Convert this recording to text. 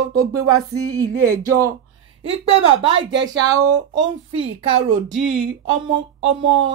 Tó gbé wá sí ilé ẹjọ́ wípé Bàbá Ìjẹ̀ṣà ó ń fi ìka ròdì ọmọ ọmọ.